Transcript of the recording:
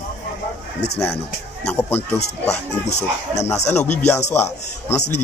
Mɛtumi ayɛ no, Nyankopɔn ntɔ nsu pa ngu so na mmra so. Ɛna obi biara nso a ɔno nso de.